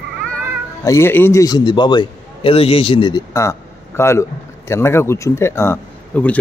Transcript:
ఏం చేసింది బాబాయ్? ఏదో చేసింది ఇది. కాలు తిన్నగా కూర్చుంటే ఇప్పుడు.